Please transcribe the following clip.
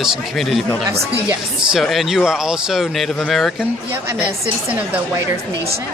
And community building work. Yes. So, and you are also Native American? Yep, I'm a citizen of the White Earth Nation.